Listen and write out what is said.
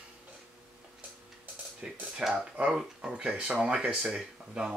Take the tap out. Okay, so like I say, I've done